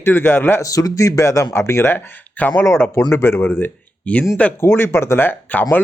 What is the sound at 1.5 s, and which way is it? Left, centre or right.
Speech, left.